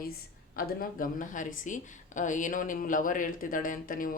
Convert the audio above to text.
ಅದನ್ನು ಗಮನ ಹರಿಸಿ. ಏನೋ ನಿಮ್ಮ ಲವರ್ ಹೇಳ್ತಿದ್ದಾಳೆ ಅಂತ ನೀವು.